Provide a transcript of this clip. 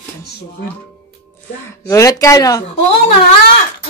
And surrender. Gulat ka, no? Oo nga!